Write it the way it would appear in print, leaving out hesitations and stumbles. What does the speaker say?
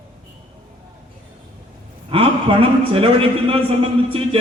ആ പണം ചെലവഴിക്കുന്നത് സംബന്ധിച്ച്.